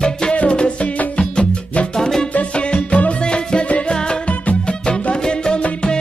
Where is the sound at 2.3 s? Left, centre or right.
Left.